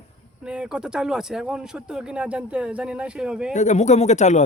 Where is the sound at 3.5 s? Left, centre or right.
Left.